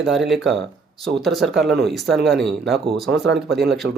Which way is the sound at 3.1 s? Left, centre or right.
Right.